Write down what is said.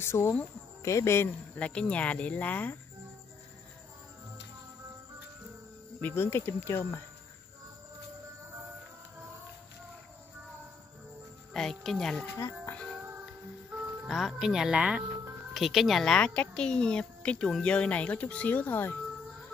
Xuống kế bên là cái nhà để lá, bị vướng cái chôm chôm mà. Đây, cái nhà lá đó, cái nhà lá thì cái nhà lá cách cái chuồng dơi này có chút xíu thôi.